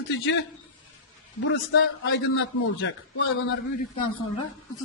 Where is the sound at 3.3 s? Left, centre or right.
Left.